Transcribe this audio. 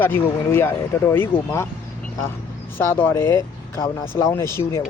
အထိကိုဝင်လို့ရတယ်တော်တော်ကြီးကိုမှဒါစားသွားတဲ့ဂါဗနာစလောင်းနဲ့ရှူးနဲ့။